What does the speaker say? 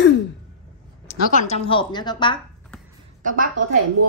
Nó còn trong hộp nha các bác. Các bác có thể mua.